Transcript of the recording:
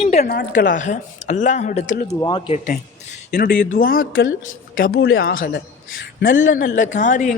நீண்ட நாட்களாக அல்லாஹ்விடத்தில் துவா கேட்டேன். என்னுடைய துவாக்கள் கபூலே ஆகலை. நல்ல நல்ல காரியங்கள்.